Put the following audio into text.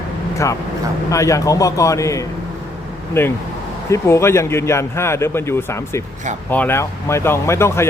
ครับ ครับ อย่างของบกนี่หนึ่งพี่ปูก็ยังยืนยัน 5W 30 ครับ พอแล้วไม่ต้องขยาย